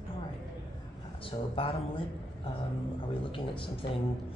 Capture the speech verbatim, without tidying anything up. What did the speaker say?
All right. Uh, so bottom lip, um, are we looking at something?